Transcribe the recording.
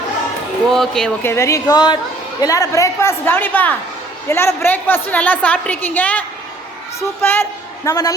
Okay, very good. எல்லாரும் breakfast கவனிப்பா. எல்லாரும் breakfast நல்லா சாப்பிட்ருக்கீங்க. சூப்பர். நம்ம நல்லா.